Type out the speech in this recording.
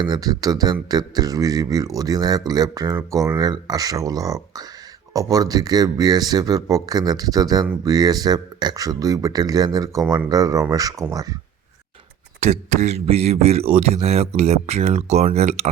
নেতৃত্ব দেন 33 বিজিবির অধিনায়ক লেফটেন্যান্ট কর্নেল আশরাফুল হক। অপরদিকে বিএসএফের পক্ষে নেতৃত্ব দেন বিএসএফ 102 ব্যাটালিয়নের কমান্ডার রমেশ কুমার। 33 বিজিবির অধিনায়ক লেফটেন্যান্ট কর্নেল।